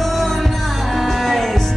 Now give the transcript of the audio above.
Nice.